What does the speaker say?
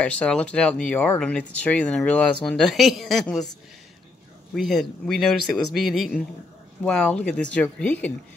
So I left it out in the yard underneath the tree. And then I realized one day we noticed it was being eaten. Wow, look at this joker. He can.